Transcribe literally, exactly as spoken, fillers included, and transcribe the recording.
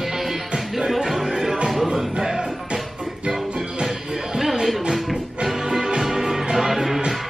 Do what? We don't need a